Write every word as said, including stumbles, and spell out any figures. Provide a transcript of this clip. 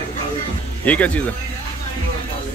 ये क्या चीज़ है?